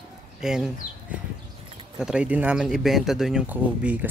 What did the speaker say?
And tatry din naman ibenta doon yung Kobe.